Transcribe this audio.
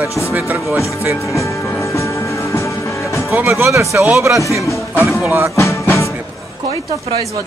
Znači sve trgovački centri mogu to raditi. Kome god da se obratim, ali polako, ne smijem. Koji to proizvod